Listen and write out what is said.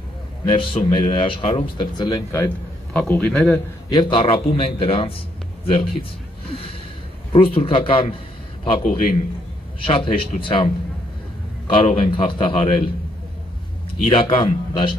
Ներսում մեր ներաշխարհում ստեղծել ենք այդ փակուղիները եւ տառապում ենք դրանց ձեռքից։ Ռուս-թուրքական փակուղին շատ հեշտությամբ կարող ենք հաղթահարել իրական։